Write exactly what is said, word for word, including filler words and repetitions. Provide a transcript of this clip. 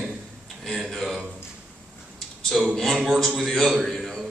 And uh, so one works with the other, you know.